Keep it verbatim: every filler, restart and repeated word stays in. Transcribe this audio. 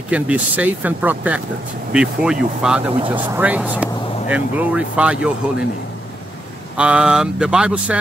Can be safe and protected before you, Father. We just praise you and glorify your holy name. Um, the Bible says,